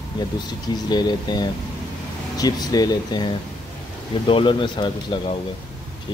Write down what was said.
या दूसरी चीज़ ले लेते हैं, चिप्स ले लेते हैं। ये डॉलर में सारा कुछ लगा हुआ है।